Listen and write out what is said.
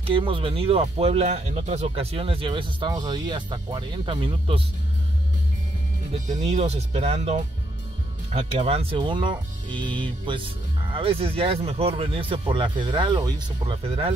Que hemos venido a Puebla en otras ocasiones y a veces estamos ahí hasta 40 minutos detenidos esperando a que avance uno, y pues a veces ya es mejor venirse por la federal o irse por la federal.